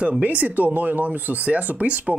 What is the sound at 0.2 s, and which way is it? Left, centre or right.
Speech, right.